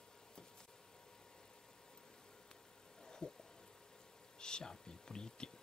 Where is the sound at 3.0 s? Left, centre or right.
Centre.